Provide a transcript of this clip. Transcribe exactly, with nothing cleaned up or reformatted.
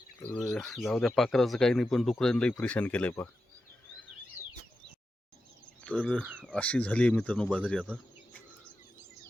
तर जाऊ द्या, पाखराचं काही नाही, पण डुकरांनी लई परेशान केलं आहे पा. तर अशी झाली आहे मित्रांनो बाजरी आता.